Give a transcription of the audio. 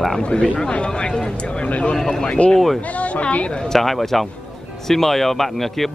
Lãm quý vị. Ôi, chào hai vợ chồng. Xin mời bạn kia.